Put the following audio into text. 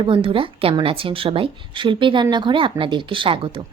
বন্ধুরা, কেমন আছেন সবাই? শিল্পীর রান্নাঘরে আপনাদেরকে স্বাগত।